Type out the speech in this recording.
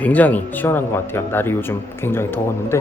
굉장히 시원한 것 같아요. 날이 요즘 굉장히 더웠는데.